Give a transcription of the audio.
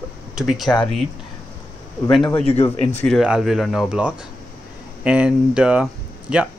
To be carried whenever you give inferior alveolar nerve block. And yeah,